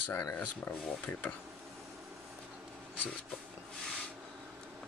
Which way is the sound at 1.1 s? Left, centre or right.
Left.